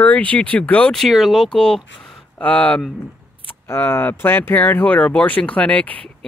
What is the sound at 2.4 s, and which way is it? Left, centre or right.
Speech, left.